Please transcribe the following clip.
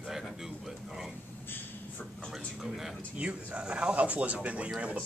I had to do, but I mean, I'm ready to go now. How helpful has it been that you're able to